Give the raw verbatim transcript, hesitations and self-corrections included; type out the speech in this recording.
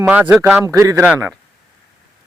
माझं काम करीत राहणार.